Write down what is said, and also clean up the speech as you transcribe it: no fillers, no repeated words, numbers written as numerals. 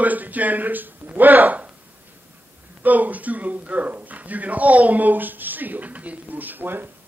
Mr. Kendrix. Well, those two little girls, you can almost see them if you will squint.